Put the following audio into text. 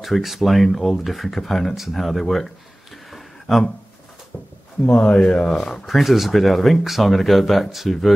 To explain all the different components and how they work. My printer's a bit out of ink, so I'm going to go back to